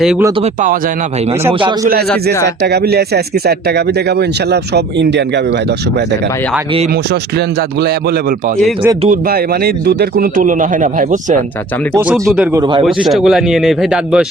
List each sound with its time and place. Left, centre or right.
0.0 s speech: centre
0.4 s speech: right
2.6 s speech: right
7.1 s speech: right
9.0 s speech: right
11.9 s speech: centre
12.5 s speech: centre
12.8 s speech: centre